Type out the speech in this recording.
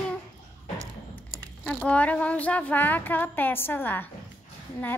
Agora vamos lavar aquela peça lá, né?